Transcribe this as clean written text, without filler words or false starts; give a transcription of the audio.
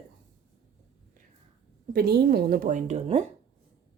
പിന്നെ ഈ 3 പോയിന്റ് ഒന്ന്.